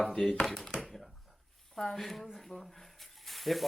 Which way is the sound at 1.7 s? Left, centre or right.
Centre.